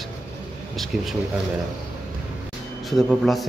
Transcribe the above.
باش كيمشيو الأمانة. شو دابا بلاصتي.